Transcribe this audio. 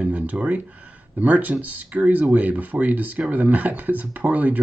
Inventory. The merchant scurries away before you discover the map is a poorly